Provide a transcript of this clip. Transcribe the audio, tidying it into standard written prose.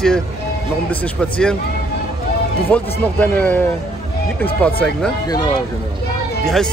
Hier noch ein bisschen spazieren. Du wolltest noch deine Lieblingsbar zeigen, ne? Genau. Wie heißt